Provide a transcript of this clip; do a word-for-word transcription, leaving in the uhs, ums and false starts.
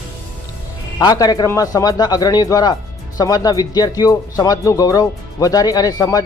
આ કાર્યક્રમમાં સમાજના અગ્રણીઓ દ્વારા સમાજના વિદ્યાર્થીઓ સમાજનું ગૌરવ વધારે અને સમાજ.